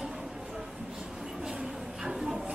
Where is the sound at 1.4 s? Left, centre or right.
Centre.